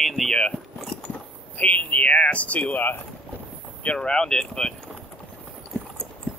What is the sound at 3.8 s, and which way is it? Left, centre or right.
Speech, centre.